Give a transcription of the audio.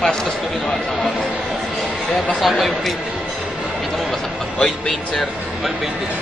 Fastest ko ginawa sa araw. Kaya basa pa yung paint eh. Kita mo, basa pa. Oil paint, sir. Oil paint eh.